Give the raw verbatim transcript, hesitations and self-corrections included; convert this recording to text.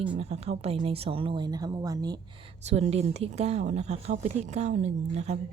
นะคะ เข้าไปในสองหน่วยนะคะเมื่อวานนี้ส่วนเด่นที่เก้านะคะ เข้าไปที่เก้าหนึ่งนะคะ